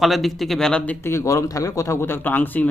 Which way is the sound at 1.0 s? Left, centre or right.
Left.